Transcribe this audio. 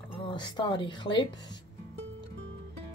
Stari hleb.